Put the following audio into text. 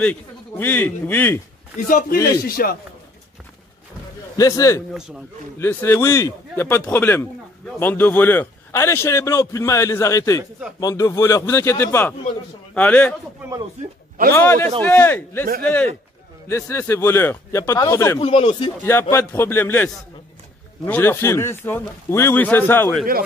Avec. Oui. Ils ont pris les chichas. Laissez. Laissez-les, oui. Il n'y a pas de problème. Bande de voleurs. Allez chez les Blancs au Pullman et les arrêter. Bande de voleurs, vous inquiétez pas. Allez. Non, laisse-les. Laisse-les. Laisse-les ces voleurs. Il n'y a pas de problème. Il n'y a pas de problème, laisse. Je les filme. Oui, c'est ça, ouais.